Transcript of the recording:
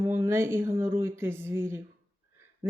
Не ігноруйте звірів.